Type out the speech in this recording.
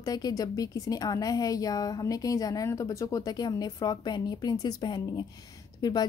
होता है कि जब भी किसी ने आना है या हमने कहीं जाना है ना, तो बच्चों को होता है कि हमने फ़्रॉक पहननी है, प्रिंसेस पहननी है। तो फिर बाद।